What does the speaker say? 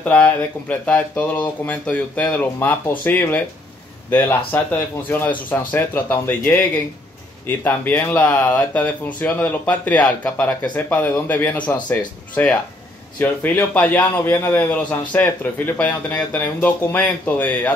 De completar todos los documentos de ustedes lo más posible, de las actas de funciones de sus ancestros hasta donde lleguen, y también la acta de funciones de los patriarcas para que sepa de dónde viene su ancestro. O sea, si Orfilio Payano viene de los ancestros, Orfilio Payano tiene que tener un documento de